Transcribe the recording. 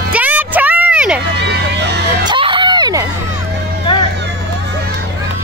Dad, turn! Turn!